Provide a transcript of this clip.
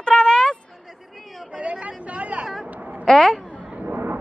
¿Otra vez? ¿Eh?